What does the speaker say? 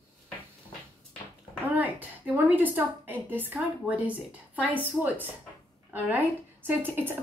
All right, they want me to stop at this card. What is it? Five Swords. All right, so it's